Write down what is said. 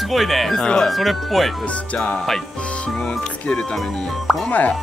すごいね。それっぽい。よし、じゃあ、紐をつけるために、この前。